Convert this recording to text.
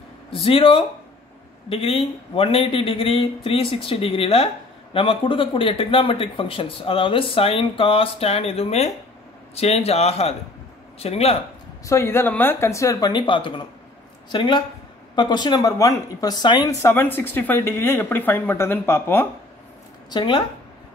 0 degree, 180 degree, 360 டிகிரியில் நம்ம கொடுக்கக்கூடிய ட்ரிக்னாமெட்ரிக் ஃபங்க்ஷன்ஸ், அதாவது sign, cos, tan எதுவுமே சேஞ்ச் ஆகாது. சரிங்களா? ஸோ இதை நம்ம கன்சிடர் பண்ணி பார்த்துக்கணும். சரிங்களா? இப்போ கொஸ்டின் நம்பர் 1, இப்போ சைன் 765 டிகிரியை எப்படி ஃபைண்ட் பண்ணுறதுன்னு பார்ப்போம். சரிங்களா?